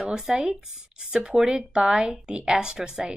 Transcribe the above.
Supported by the astrocytes.